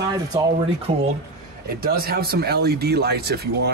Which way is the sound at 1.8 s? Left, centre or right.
Right.